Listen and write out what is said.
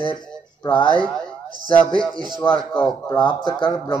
प्राय सभी ईश्वर को प्राप्त कर।